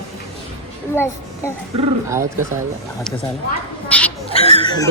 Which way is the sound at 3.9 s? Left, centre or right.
Centre.